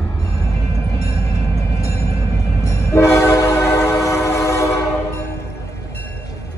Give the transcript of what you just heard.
(no speech)